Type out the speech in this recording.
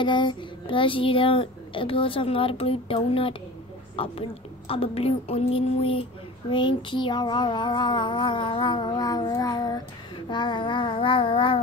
Plus you don't. Plus I'm not a blue donut. I'm a blue onion ring T R R R R R R R R R R R.